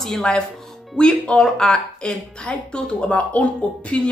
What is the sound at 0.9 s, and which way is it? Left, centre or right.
A woman's voice, left.